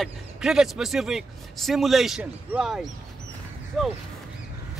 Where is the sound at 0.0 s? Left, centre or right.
Centre.